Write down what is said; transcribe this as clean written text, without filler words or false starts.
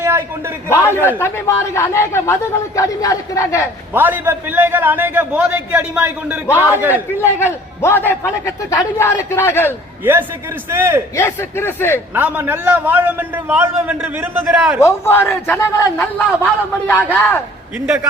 வாலிப கொண்டிருக்கிறார்கள். தம்பிமார்கள் அநேக மதுகளுக்கு அடிமையா இருக்கிறாங்க. வாலிப பிள்ளைகள் அநேக போதைக்கு அடிமையாய் வாலிப கொண்டிருக்கிறார்கள். பிள்ளைகள் போதை பழக்கத்துக்கு அடிமையா இருக்கிறார்கள். இயேசு கிறிஸ்து இயேசு கிறிஸ்து நாம நல்லா வாழும் என்று வாழ்வோம் என்று விரும்புகிறார். ஒவ்வொரு ஜனங்களும் நல்லா வாழும்படியாக. இந்த.